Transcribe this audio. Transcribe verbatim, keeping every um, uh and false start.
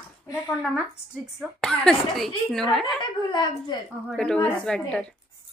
ଏଇଟା କ'ଣଟା ମା ଷ୍ଟ୍ରିକ୍ସର? ଷ୍ଟ୍ରିକ୍ସ ନୁହେଁ। ଗୁଲାବ ଜଲ। Rose water.